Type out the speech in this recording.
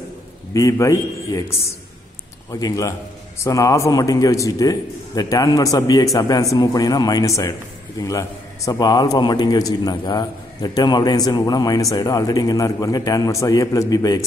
B by x. ஓகேங்களா? So நான் alpha மட்டும் இங்கே வச்சுக்கிட்டு இந்த tan inverse of bx அப்படியே ஆன்சர் மூவ் பண்ணிங்கன்னா மைனஸ் ஆகிடும். ஓகேங்களா? ஸோ அப்போ ஆல்ஃபா மட்டும் இங்கே வச்சுக்கிட்டாக்கா இந்த டேர்ம் அப்படியே ஆன்சர் மூவ் பண்ணால் மைனஸ் ஆகிடும். ஆல்ரெடி இங்கே என்ன இருக்கு பாருங்க, tan inverse of a plus b by x.